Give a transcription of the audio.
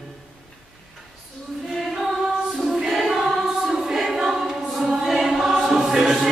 Soufflez vent, soufflez vent, soufflez vent, soufflez vent.